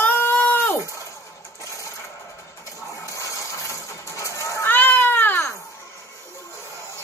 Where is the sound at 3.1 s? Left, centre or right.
Left.